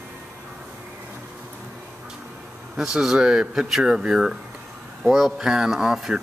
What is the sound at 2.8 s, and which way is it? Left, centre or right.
Speech, centre.